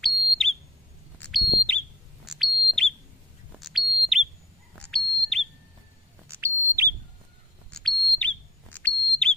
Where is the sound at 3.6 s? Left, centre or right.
Centre.